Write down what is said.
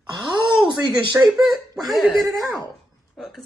Oh, so you can shape it? Well, how you get it out? Well, 'cause